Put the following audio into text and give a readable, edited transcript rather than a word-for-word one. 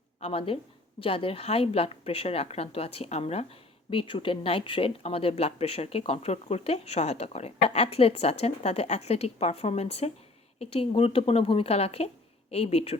আমাদের যাদের high blood প্রেশারে আক্রান্ত আছি আমরা, বিটরুটের নাইট্রেট আমাদের ব্লাড প্রেশারকে কন্ট্রোল করতে সহায়তা করে। অ্যাথলেটস আছেন, তাদের অ্যাথলেটিক পারফরমেন্সে একটি গুরুত্বপূর্ণ ভূমিকা রাখে এই বিটরুট।